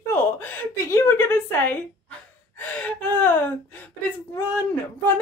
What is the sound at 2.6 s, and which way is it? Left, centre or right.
Gasp, left.